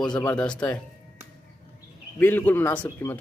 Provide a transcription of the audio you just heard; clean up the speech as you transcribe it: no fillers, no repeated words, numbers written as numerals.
बहुत ज़बरदस्त है, बिल्कुल मुनासिब कीमत।